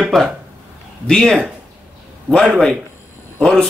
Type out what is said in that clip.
Paper दिए हैं world wide और।